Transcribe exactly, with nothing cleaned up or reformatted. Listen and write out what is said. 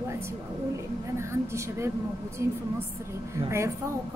دلوقتي وأقول ان أنا عندي شباب موجودين في مصر نعم. هيرفعوا.